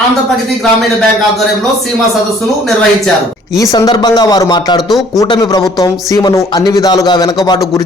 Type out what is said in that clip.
ఆంధ్రప్రగతి గ్రామీణ బ్యాంక్ ఆధ్వర్యంలో సీమా సదస్సును నిర్వహించారు. ఈ సందర్భంగా వారు మాట్లాడుతూ కూటమి ప్రభుత్వం సీమను అన్ని విధాలుగా వెనుకబాటు గురి